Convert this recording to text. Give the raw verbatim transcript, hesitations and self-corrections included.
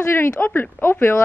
Als hij er niet op, op wil.